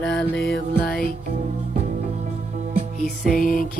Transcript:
I live like. He's saying.